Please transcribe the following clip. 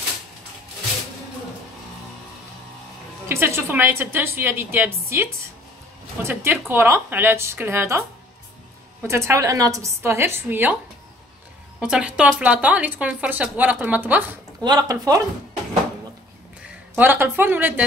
كيف تتشوفوا معايا تدهن شوية ليديها بالزيت وتدير كره على هذا الشكل هذا، وتتحاول انها تبسطها غير شوية، وتنحطوها في لاطه اللي تكون مفرشه بورق المطبخ، ورق الفرن ولا.